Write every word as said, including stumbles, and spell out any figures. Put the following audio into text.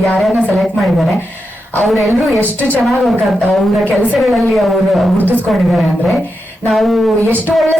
ಯಾರ್ಯಾರನ್ನ select ಮಾಡಿದ್ದಾರೆ, ಅವರೆಲ್ಲರೂ ಎಷ್ಟು ಚೆನ್ನಾಗಿ ಅವ್ರ ಅವರ ಕೆಲಸಗಳಲ್ಲಿ ಅವರು ಗುರುತಿಸ್ಕೊಂಡಿದ್ದಾರೆ ಅಂದ್ರೆ, ನಾವು ಎಷ್ಟು ಒಳ್ಳೆ.